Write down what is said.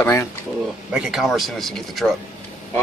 Man, Making Commerce sent us to get the truck.